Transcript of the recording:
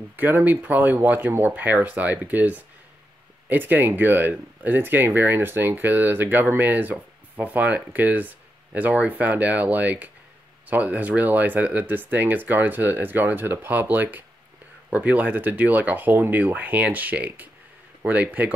Gonna be probably watching more Parasyte because it's getting good. And it's getting very interesting because the government is because has already found out, like, so has realized that this thing has gone into the public, where people have to do like a whole new handshake, where they pick